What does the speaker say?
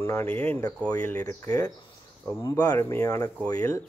முன்னாடியே இந்த கோயில் இருக்குது. ரொம்ப அருமையான கோயில்.